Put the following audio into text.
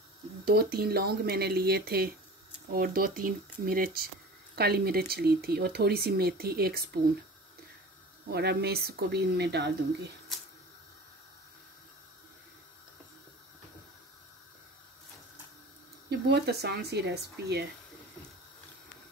2-3 लौंग मैंने लिए थे और 2-3 मिर्च, काली मिर्च ली थी और थोड़ी सी मेथी 1 स्पून। और अब मैं इसको भी इनमें डाल दूँगी। ये बहुत आसान सी रेसिपी है।